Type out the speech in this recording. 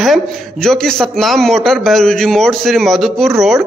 है, जो कि सतनाम मोटर, भैरूजी मोड़, श्री माधोपुर रोड।